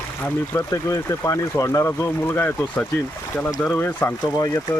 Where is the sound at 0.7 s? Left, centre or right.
Left.